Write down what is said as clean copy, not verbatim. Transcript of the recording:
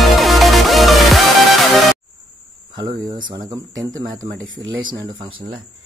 Hello viewers, வணக்கம். 10th mathematics relation and ஃபங்க்ஷனில்.